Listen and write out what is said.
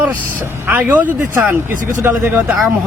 আগেও যদি চান, কিছু কিছু ডালে যেগুলোতে আম।